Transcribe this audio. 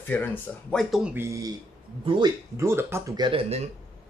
Interference. Why don't we glue the part together and then